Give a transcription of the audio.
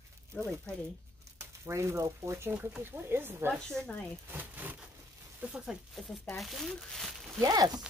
Really pretty. Rainbow fortune cookies. What is this? Watch your knife. This looks like, is this backing? Yes.